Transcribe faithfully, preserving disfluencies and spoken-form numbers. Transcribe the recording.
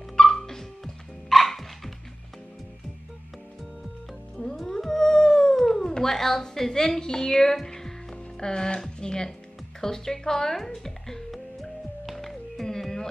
Ooh, what else is in here? Uh, you got coaster card. And then what